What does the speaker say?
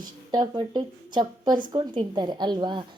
ಇಷ್ಟಪಟ್ಟು ಚಪ್ಪರಿಸ್ಕೊಂಡು ತಿಂತಾರೆ ಅಲ್ವಾ?